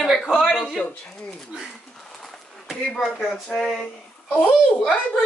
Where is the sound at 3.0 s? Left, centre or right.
Centre.